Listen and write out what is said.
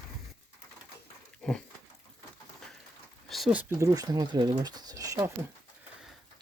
О. Все з підручних матеріалів. Бачите, це шафи.